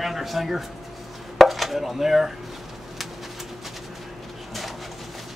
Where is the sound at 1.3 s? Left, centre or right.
Centre.